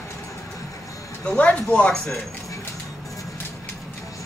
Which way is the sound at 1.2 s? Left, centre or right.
Centre.